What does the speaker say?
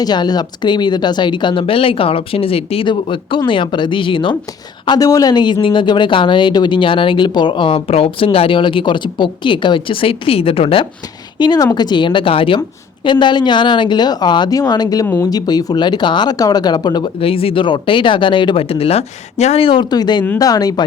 Channel subscribe ചെയ്തിട്ട് ആ സൈഡിൽ കാണുന്ന bell icon option set ചെയ്ത് വെക്കുമെന്ന് ഞാൻ പ്രതീക്ഷിക്കുന്നു. അതുപോലെ തന്നെ നിങ്ങൾക്ക് ഇവിടെ കാണാനായിട്ട് പറ്റി, ഞാനാണെങ്കിൽ പ്രോപ്സും കാര്യങ്ങളൊക്കെ കുറച്ച് പൊക്കിയൊക്കെ വെച്ച് സെറ്റ് ചെയ്തിട്ടുണ്ട്. ഇനി നമുക്ക് ചെയ്യേണ്ട കാര്യം എന്തായാലും ഞാനാണെങ്കിൽ ആദ്യമാണെങ്കിൽ മൂഞ്ചിപ്പോയി ഫുള്ളായിട്ട് കാറൊക്കെ അവിടെ കിടപ്പുണ്ട് ഗൈസ്. ഇത് റൊട്ടേറ്റ് ആക്കാനായിട്ട് പറ്റുന്നില്ല. ഞാനിത് ഓർത്തു ഇത് എന്താണ് ഈ